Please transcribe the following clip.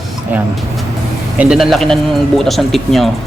Ayan. And then ang laki ng butas ng tip niya.